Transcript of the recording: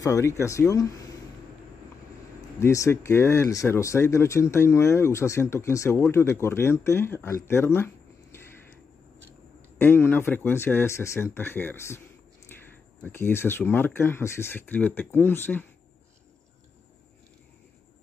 Fabricación dice que es el 06 del 89, usa 115 voltios de corriente alterna en una frecuencia de 60 Hz. Aquí dice su marca, así se escribe Tecumseh.